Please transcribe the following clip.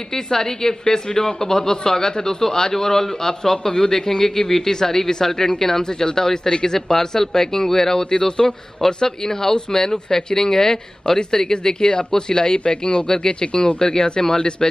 VT sari के एक fresh video में आपका बहुत बहुत स्वागत है दोस्तों। आज ओवरऑल आप शॉप का व्यू देखेंगे कि वीटी साड़ी विशाल ट्रेंड के नाम से चलता है और इस तरीके से पार्सल पैकिंग वगैरह होती है दोस्तों, और सब in house manufacturing है। और इस तरीके से देखिए आपको सिलाई पैकिंग होकर के, चेकिंग होकर के यहाँ से माल डिस्पैच।